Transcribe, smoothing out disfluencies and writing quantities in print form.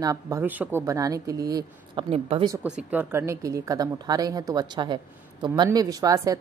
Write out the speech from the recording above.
आप भविष्य को बनाने के लिए, अपने भविष्य को सिक्योर करने के लिए कदम उठा रहे हैं तो अच्छा है। तो मन में विश्वास है।